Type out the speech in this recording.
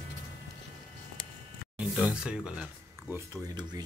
Então é isso aí, galera. Gostou aí do vídeo?